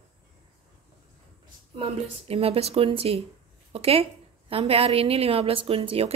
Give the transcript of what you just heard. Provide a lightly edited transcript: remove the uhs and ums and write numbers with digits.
15. 15 kunci. Oke? Sampai hari ini 15 kunci. Oke?